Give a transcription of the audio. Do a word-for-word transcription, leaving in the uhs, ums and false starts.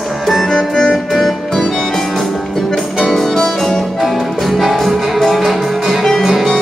(no speech)